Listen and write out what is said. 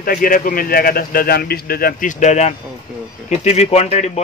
गिराक को मिल जाएगा 10 dozen, 20 dozen, 30 dozen. Okay okay. कितनी भी क्वांटिटी।